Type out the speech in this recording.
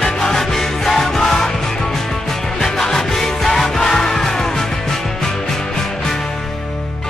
Même dans la misère noire, même dans la misère noire.